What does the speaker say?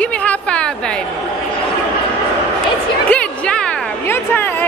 Give me a high five, baby. It's your good job. Your turn,